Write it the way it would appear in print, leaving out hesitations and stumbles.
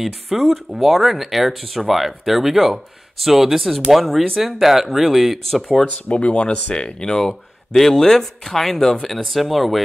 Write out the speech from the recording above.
Need food, water, and air to survive. There we go. So this is one reason that really supports what we want to say. You know, they live kind of in a similar way.